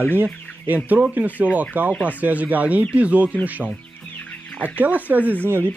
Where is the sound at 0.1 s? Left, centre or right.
Right.